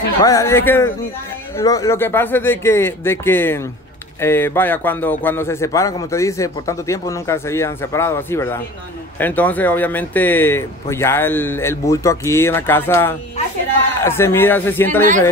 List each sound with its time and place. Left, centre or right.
0.2 s a man's voice: centre